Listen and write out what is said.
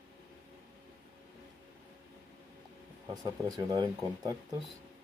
Vas a presionar en contactos.